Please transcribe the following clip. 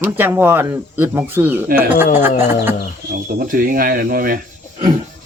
มันจังบ่อึดหมองซื้อ เออ เออ เอาตัวมันซื้อยังไงล่ะน้อยแม่